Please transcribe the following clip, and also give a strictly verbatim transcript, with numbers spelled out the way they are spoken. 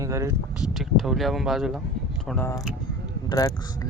घरी स्टिक ठेवली आपण बाजूला, थोडा ड्रॅग.